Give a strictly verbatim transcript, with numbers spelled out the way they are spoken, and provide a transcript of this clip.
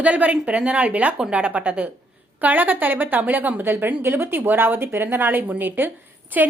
முதல்வரின் பிறந்தநாள் விழா கொண்டாடப்பட்டது. கழகத் தலைவர் தமிழக முதல்வரின் எழுபத்தி ஓராவது பிறந்தநாளை முன்னிட்டு சென்னை.